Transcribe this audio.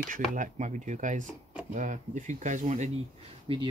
Make sure you like my video, guys. If you guys want any video.